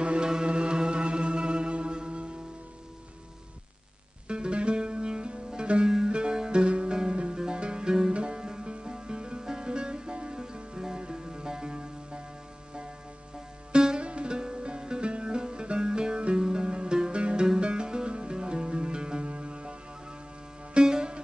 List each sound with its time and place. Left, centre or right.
0.0 s music: right
4.3 s music: right
5.9 s music: centre
6.5 s music: right
13.7 s music: right
20.8 s music: right